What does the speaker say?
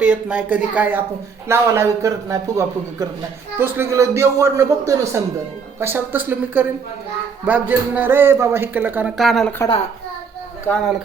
येत नाही कधी काय, आपण लावालावी करत नाही, फुगाफुगी करत नाही. तसलं गेलं देववरनं बघतो ना समजा, कशाला तसलं मी करेन? बाप जन्म रे बाबा, हे केलं कानाला खडा, कानाला.